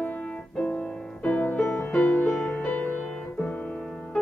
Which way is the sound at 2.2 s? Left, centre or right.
Centre.